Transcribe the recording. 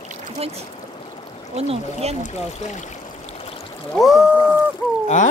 Uno, ya no. Ah.